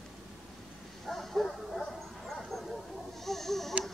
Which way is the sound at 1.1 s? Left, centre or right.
Centre.